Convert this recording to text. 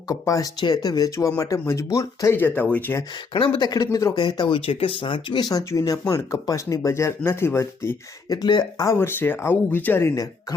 કપાસ છે તે વેચવા માટે મજબૂર થઈ જતા હોય છે. ઘણા બધા ખેડૂત મિત્રો કહેતા હોય છે કે સાચવી સાચવીને પણ કપાસની બજાર નથી વધતી, એટલે આ વર્ષે આવું વિચારીને.